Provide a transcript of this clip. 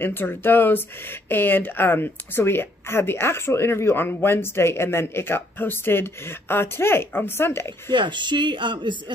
Inserted those. And so we had the actual interview on Wednesday, and then it got posted today on Sunday. Yeah, she is.